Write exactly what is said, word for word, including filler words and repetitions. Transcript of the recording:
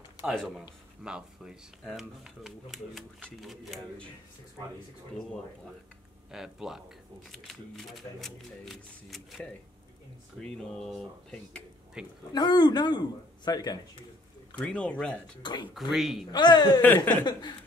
Eyes or mouth? Mouth, please. M O U T H. Blue or black? Uh, black. B L A C K. Green or pink? Pink, please. No, no! Say it again. Green or red? Green. Green. Hey!